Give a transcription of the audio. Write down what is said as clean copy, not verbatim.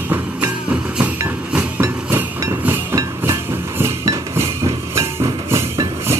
(no speech)